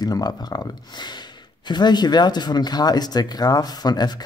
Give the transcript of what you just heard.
Die Normalparabel. Für welche Werte von k ist der Graph von fk